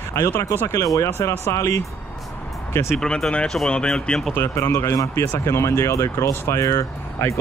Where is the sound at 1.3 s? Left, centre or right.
Left.